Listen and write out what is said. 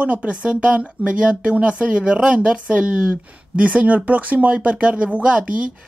Nos presentan mediante una serie de renders el diseño del próximo hypercar de Bugatti.